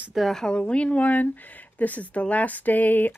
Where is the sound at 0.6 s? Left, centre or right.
Left.